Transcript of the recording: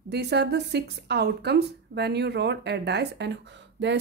These are the 6 outcomes when you roll a dice, and there's